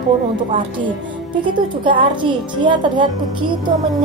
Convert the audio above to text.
Pun untuk Ardi. Begitu juga Ardi, dia terlihat begitu.